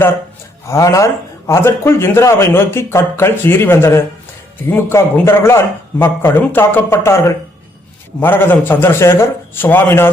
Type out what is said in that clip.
ஆனால் அதற்குள் இந்திராவை நோக்கி கற்கள் சீறி வந்தன. திமுக குண்டர்களால் மக்களும் தாக்கப்பட்டார்கள். மரகதம் சந்திரசேகர், சுவாமிநாதன்.